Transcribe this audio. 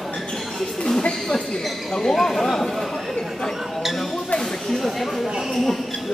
Neck first, you know. The lower back is a killer, cannot move.